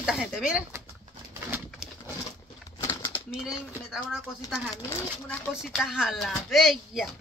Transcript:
Esta gente, miren. Miren, me trajo unas cositas a mí, unas cositas a la bella.